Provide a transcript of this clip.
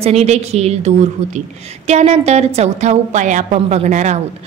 अडचणी देखील दूर होतील. त्यानंतर चौथा उपाय आपण बघणार आहोत.